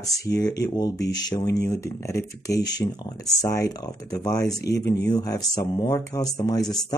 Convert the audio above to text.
Here it will be showing you the notification on the side of the device. Even you have some more customized stuff.